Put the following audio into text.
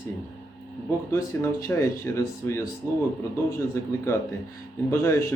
Бог досі навчає через своє слово і продовжує закликати. Він бажає, щоб